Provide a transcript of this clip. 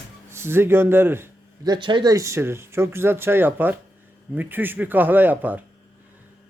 Sizi gönderir. Bir de çay da içirir. Çok güzel çay yapar. Müthiş bir kahve yapar.